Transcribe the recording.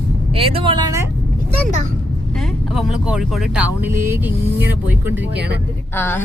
ഏത് മോളാണ്? ഇതെന്താ? അപ്പൊ നമ്മള് കോഴിക്കോട് ടൗണിലേക്ക് ഇങ്ങനെ പോയിക്കൊണ്ടിരിക്കുകയാണ്.